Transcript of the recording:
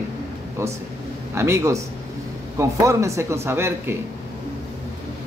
Entonces, amigos, confórmense con saber que